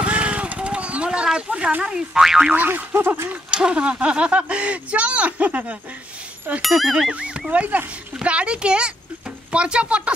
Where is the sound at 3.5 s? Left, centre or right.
Centre.